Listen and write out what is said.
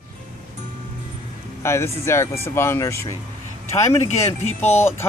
Hi, this is Eric with Silvano Nursery. Time and again, people come